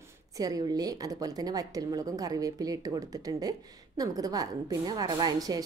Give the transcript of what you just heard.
ചെറിയുള്ളി, അതുപോലെ തന്നെ വറ്റൽമുളകും കറിവേപ്പില ഇട്ട് കൊടുത്തിട്ടുണ്ട്. നമുക്കിത് പിന്നെ വറവായതിന് ശേഷം.